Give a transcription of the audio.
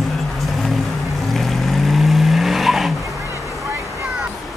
(no speech)